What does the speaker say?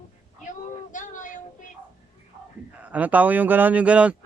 Yung gano'n, yung twist. Ano tawag yung ganon, yung ganon?